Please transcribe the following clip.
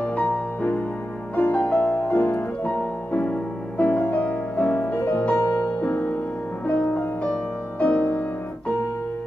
(no speech)